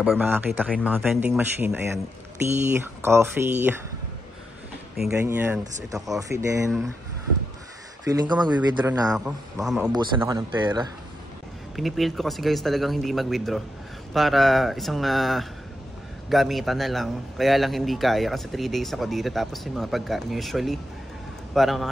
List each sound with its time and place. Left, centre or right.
0.0 s a man's voice: centre
3.0 s speech: centre
4.9 s speech: centre
8.0 s a man's voice: centre
9.9 s speech: centre
11.7 s a man's voice: centre